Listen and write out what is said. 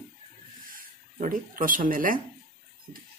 ನೋಡಿ, ಕ್ರೋಶ ಮೇಲೆ.